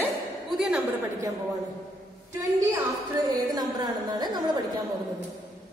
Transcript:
പുതിയ നമ്പർ പഠിക്കാൻ പോവാണ്. 20 ആഫ്റ്റർ ഏത് നമ്പർ ആണെന്നാണ് നമ്മൾ പഠിക്കാൻ പോകുന്നത്.